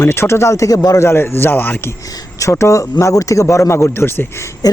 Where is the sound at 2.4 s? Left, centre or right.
Left.